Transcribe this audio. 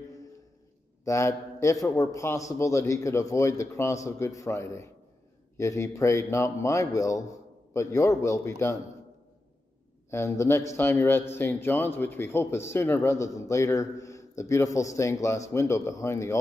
That if it were possible that he could avoid the cross of Good Friday, yet he prayed, "Not my will, but your will be done." And the next time you're at St. John's, which we hope is sooner rather than later, the beautiful stained glass window behind the